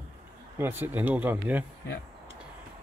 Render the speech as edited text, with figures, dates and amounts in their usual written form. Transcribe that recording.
That's it then, all done, yeah? Yeah.